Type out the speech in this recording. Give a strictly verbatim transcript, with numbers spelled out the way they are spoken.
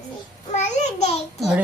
మళ్ళీ.